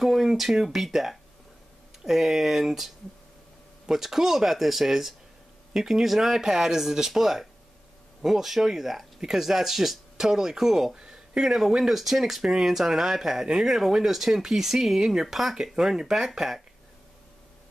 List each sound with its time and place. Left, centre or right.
0.0 s speech: centre
11.0 s a sound: centre
11.4 s speech: centre